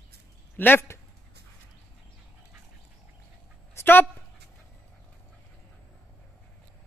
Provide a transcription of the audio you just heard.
Left. Stop.